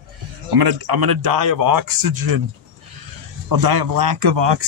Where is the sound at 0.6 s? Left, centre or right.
Right.